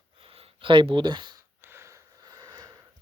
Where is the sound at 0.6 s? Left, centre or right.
Right.